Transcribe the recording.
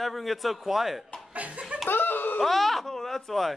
Everyone gets so quiet? Oh, that's why.